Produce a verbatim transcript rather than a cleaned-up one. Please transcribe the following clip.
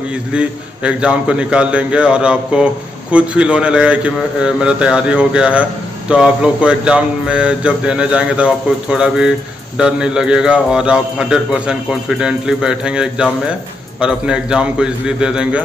Easily exam को निकाल लेंगे और आपको खुद फील होने लगेगा कि मेरा तैयारी हो गया है। तो आप लोग को एग्ज़ाम में जब देने जाएंगे तब आपको थोड़ा भी डर नहीं लगेगा और आप hundred percent confidently बैठेंगे एग्ज़ाम में और अपने एग्ज़ाम को ईज़िली दे देंगे।